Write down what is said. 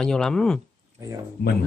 Nhiều lắm. Mình.